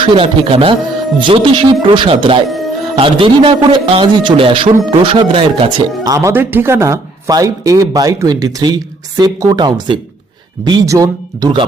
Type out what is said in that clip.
সেরা ঠিকানা জ্যোতিষী প্রসাদ রায়। আর দেরি না করে আজই চলে আসুন প্রসাদ রায়ের কাছে। আমাদের ঠিকানা 5A/23 Sepco township, B zone, Durga.